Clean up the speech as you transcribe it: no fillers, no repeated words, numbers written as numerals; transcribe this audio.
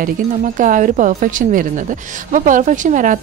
നമുക്ക് ആ ഒരു പെർഫെക്ഷൻ വരുന്നത്. അപ്പോൾ പെർഫെക്ഷൻ വരാത്ത